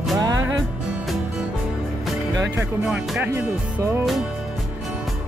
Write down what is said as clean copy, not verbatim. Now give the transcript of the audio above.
Barra. Agora a gente vai comer uma carne do sol.